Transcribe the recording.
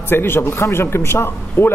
التالي جاب القميجه مكمشه.